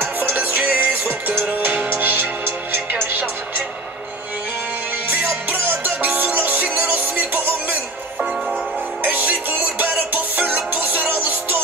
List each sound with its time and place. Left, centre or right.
0.0 s music: right
5.3 s music: right
9.0 s music: right